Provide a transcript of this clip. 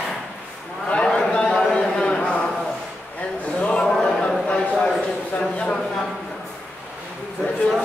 Kumwail ndaiong mahs en Sohn me papdaiso tepsang ia.